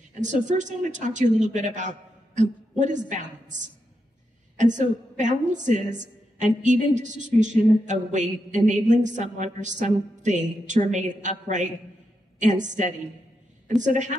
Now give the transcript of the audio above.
And so first I want to talk to you a little bit about what is balance. And so balance is an even distribution of weight, enabling someone or something to remain upright and steady. And so to have